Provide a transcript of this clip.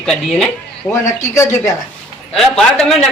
કરી દઈએ ને. હવે નક્કી કરજો પેલા. અરે ભાઈ, તમે.